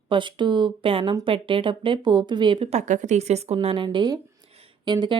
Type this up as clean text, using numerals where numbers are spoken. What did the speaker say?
First పెనం పెట్టేటప్పుడే పోపు వేపి పక్కకు తీసేసుకున్నానండి. ఎందుకంటే.